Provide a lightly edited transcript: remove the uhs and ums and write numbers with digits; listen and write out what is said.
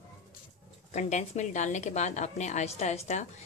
Condense milk डालने के बाद आपने आहिस्ता आहिस्ता।